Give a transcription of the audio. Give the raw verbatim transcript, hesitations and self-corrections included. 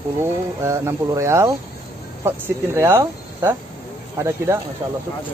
Puluh, eh, enam puluh real, sittin real, sah? Ada tidak? Masya Allah.